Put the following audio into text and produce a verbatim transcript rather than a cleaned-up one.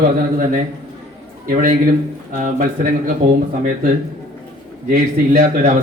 പറഞ്ഞ കണക്ക് തന്നെ എവിടെയെങ്കിലും ആ, മത്സരങ്ങൾക്ക് പോകുന്ന സമയത്ത് ജേഴ്സി ഇല്ലാത്തൊരവസ്ഥ.